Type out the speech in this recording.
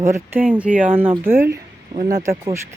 Гортензія Анабель, вона також.